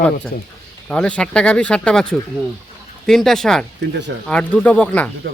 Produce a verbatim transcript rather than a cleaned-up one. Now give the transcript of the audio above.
বাচ্চা। তাহলে ষাটটা গাভি, ষাটটা বাছুর, তিনটা ষাঁড় তিনটে স্যার আর দুটো বকনা। দুটো।